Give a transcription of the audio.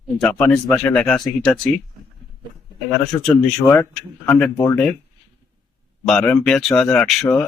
Japanese ভাষায় লেখা আছে হিটাচি। 1140 ওয়াট, 100 ভোল্টের, 12 এম্পিয়ার, 6800।